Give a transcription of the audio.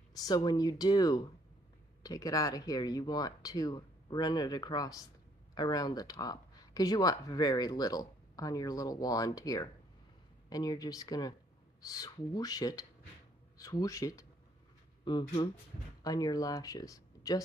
So when you do take it out of here, you want to run it across around the top, because you want very little on your little wand here. And you're just going to swoosh it, on your lashes. Just